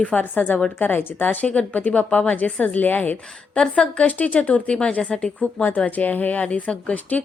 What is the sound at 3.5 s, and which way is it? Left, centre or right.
A woman's voice, centre.